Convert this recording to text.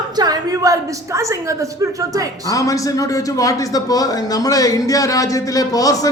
Time we were discussing the spiritual things. ആ മനുഷ്യനോട് ചോദിച്ചു, what is the നമ്മുടെ ഇന്ത്യ രാജ്യത്തിലെ പേഴ്സൺ.